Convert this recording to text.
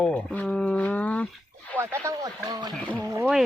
อืม ปวดก็ต้องอดทน โอ้ย